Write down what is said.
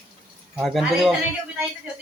हा गणपती बाप्पा.